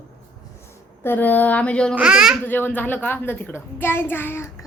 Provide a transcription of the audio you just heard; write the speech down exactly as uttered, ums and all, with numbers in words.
तर अं, आम्ही जेवण वगैरे केलं. तुमचं जेवण झालं का? जा तिकडं. झालं.